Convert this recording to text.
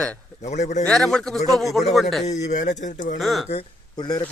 നമ്മളിവിടെ നേരം വെളുക്കുമ്പോ സ്കൂൾ കൊണ്ടുപോകണ്ടേ? ഈ വേല ചെയ്തിട്ട് വേണം നമുക്ക് പിള്ളേരെ.